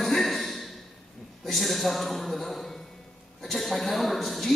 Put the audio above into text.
Is this? They said, it's October the 9th. I checked my calendar and said,